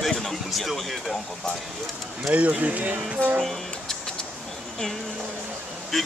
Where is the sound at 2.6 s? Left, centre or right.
Right.